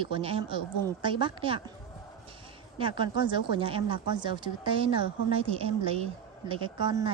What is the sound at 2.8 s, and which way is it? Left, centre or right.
A woman's voice, right.